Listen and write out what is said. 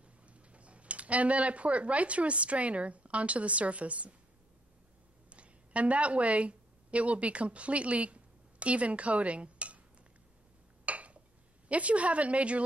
And then I pour it right through a strainer onto the surface. And that way, it will be completely even coating. If you haven't made your